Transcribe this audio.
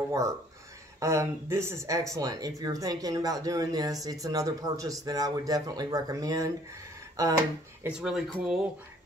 Work. This is excellent. If you're thinking about doing this, it's another purchase that I would definitely recommend. It's really cool.